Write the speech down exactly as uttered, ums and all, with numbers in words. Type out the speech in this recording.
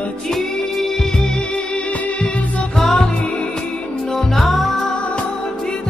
Kecil sekali nona.